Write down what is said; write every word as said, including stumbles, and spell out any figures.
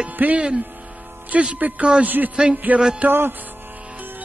Pain just because you think you're a toff.